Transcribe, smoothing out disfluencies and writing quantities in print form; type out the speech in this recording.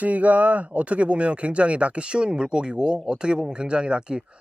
가 어떻게 보면 굉장히 낚기 쉬운 물고기고 어떻게 보면 굉장히 낚기